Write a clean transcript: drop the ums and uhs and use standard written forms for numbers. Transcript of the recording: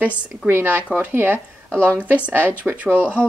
This green icord here along this edge, which will hold